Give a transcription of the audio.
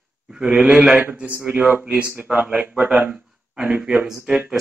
If you really liked this video, please click on like button, and if you have visited